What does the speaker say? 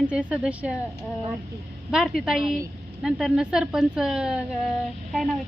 सदस्य भारतीताई, नंतर न सरपंच, काय नाव आहे?